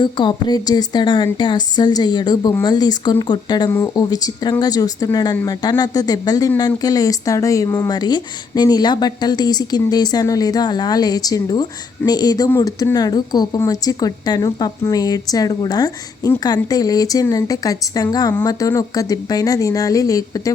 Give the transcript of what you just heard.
Cooperate చేస్తాడా అంటే అస్సలు చెయ్యడు. బొమ్మలు తీసుకొని కొట్టడము, ఓ విచిత్రంగా చూస్తున్నాడు అనమాట. నాతో దెబ్బలు తినడానికే లేస్తాడో ఏమో మరి. నేను ఇలా బట్టలు తీసి కిందేసానో లేదో అలా లేచిండు. ఏదో ముడుతున్నాడు, కోపం వచ్చి కొట్టాను, పాపం ఏడ్చాడు కూడా. ఇంకంతే, లేచిండంటే ఖచ్చితంగా అమ్మతో ఒక్క దెబ్బైనా తినాలి, లేకపోతే.